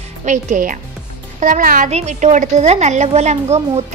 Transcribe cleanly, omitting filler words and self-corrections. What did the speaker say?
Wait ചെയ്യാം. അപ്പോൾ നമ്മൾ ആദ്യം ഇട്ട് കൊടുത്തത് നല്ലപോലെ നമുക്ക് മൂത്ത്